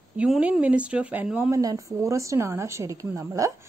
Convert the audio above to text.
Union Ministry of Environment and ഫോറസ്റ്റിനാണ് ശരിക്കും നമ്മൾ.